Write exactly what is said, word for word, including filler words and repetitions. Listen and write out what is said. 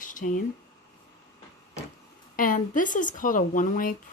Chain. And this is called a one-way.